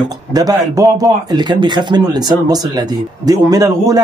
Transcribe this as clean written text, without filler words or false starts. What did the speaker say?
ده بقى البعبع اللي كان بيخاف منه الإنسان المصري القديم. دي امنا الغولة.